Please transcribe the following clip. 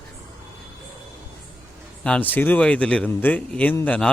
நான் சிறு வயதிலிருந்து இந்த நாள்.